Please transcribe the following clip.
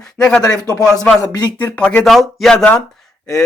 Ne kadar eFootball parası varsa biriktir, paket al ya da